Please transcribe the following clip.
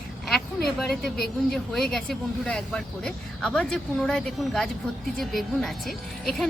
এখন এবারেতে বেগুন যে হয়ে গেছে বন্ধুরা একবার করে, আবার যে পুনরায় দেখুন গাছ ভর্তি যে বেগুন আছে, এখানে।